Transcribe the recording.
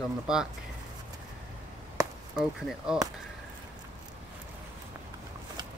On the back, open it up.